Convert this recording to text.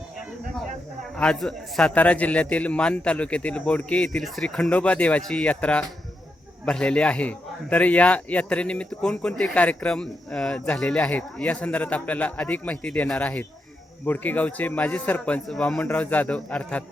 आज सातारा जिल्ह्यातील माण तालुक्यातील बोडके येथील श्री खंडोबा देवाची यात्रा भरलेली आहे. तर या यात्रेनिमित्त कोणकोणते कार्यक्रम झालेले आहेत, या संदर्भात आपल्याला अधिक माहिती देणार आहेत बोडके गावचे माजी सरपंच वामनराव जाधव अर्थात.